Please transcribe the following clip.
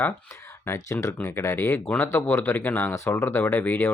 நச்சுன்னு இருக்குங்க கிடாரி. குணத்தை பொறுத்த வரைக்கும் நாங்கள் சொல்கிறத விட வீடியோ.